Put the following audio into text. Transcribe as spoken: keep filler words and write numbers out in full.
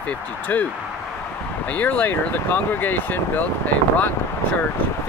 fifty-two. A year later, the congregation built a rock church.